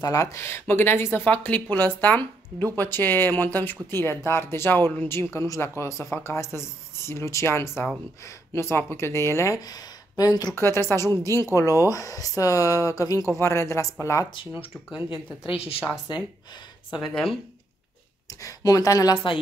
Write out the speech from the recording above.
Instalat. Mă gândeam, zic, să fac clipul ăsta după ce montăm și cutiile, dar deja o lungim, că nu știu dacă o să fac astăzi Lucian sau nu o să mă apuc eu de ele, pentru că trebuie să ajung dincolo, că vin covoarele de la spălat și nu știu când, e între 3 și 6, să vedem. Momentan ne las aici.